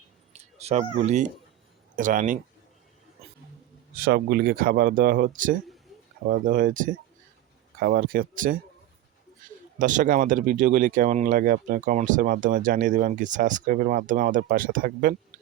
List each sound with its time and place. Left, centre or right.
0.6 s speech: right
3.9 s speech: right
9.7 s speech: right